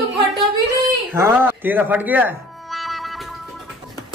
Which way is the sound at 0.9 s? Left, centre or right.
Centre.